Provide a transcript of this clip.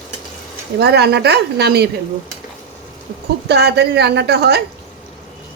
এবার রান্নাটা নামিয়ে ফেলবো। খুব তাড়াতাড়ি রান্নাটা হয়।